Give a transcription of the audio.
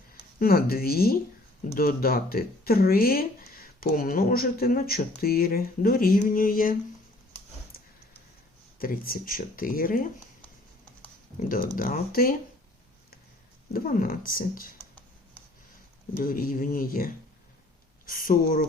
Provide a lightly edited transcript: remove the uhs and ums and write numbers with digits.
На 2 додати 3 помножити на 4 дорівнює 34 додати 12 дорівнює 40.